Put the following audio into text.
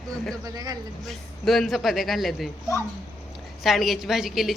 दोन चपात्या खाल्ल्यात बस. दोन चपात्या खाल्ल्या तुम्ही. सांडग्याची भाजी केली.